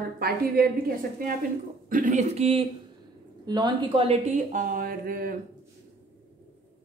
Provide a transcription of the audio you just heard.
Party wear भी कह सकते हैं आप इनको। इसकी लॉन की क्वालिटी और।